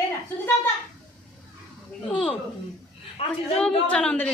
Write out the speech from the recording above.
कस्तो मुख चलाउँदो।